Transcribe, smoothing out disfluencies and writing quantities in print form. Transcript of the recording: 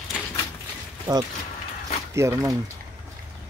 Ta tiar man.